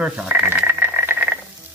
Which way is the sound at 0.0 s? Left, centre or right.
Centre.